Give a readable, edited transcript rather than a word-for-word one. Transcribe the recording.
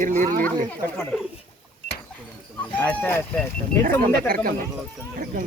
ಇರ್ಲಿ ಇರ್ಲಿ ಇರ್ಲಿ. ಕಟ್ ಮಾಡು. ಅಷ್ಟೇ ಅಷ್ಟೇ ಅಷ್ಟೇ. ನಿಲ್ಸು, ಮುಂದೆ ಕರ್ಕೊಂಬಂದು.